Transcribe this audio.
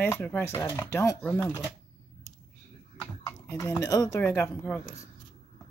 Ask me the price, I don't remember. And then the other three I got from Kroger's.